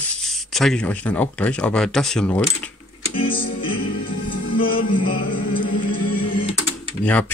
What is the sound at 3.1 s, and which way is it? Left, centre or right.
Music, centre.